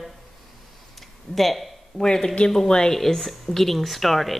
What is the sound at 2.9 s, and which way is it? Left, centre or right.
Speech, centre.